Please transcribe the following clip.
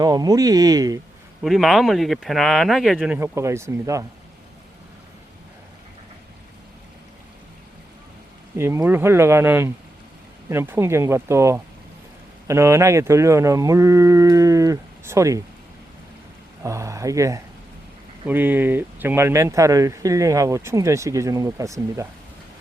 물이 우리 마음을 이렇게 편안하게 해주는 효과가 있습니다. 이 물 흘러가는 이런 풍경과 또 은은하게 들려오는 물 소리. 아, 이게 우리 정말 멘탈을 힐링하고 충전시켜 주는 것 같습니다.